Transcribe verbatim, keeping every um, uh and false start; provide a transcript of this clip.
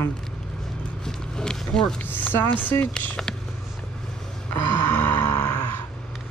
Pork sausage. Ah.